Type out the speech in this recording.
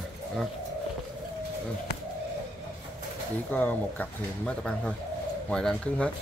Đó. Chỉ có một cặp thì mới tập ăn thôi, ngoài ra ăn cứng hết.